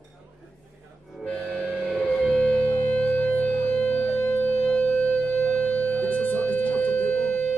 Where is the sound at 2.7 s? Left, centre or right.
Left.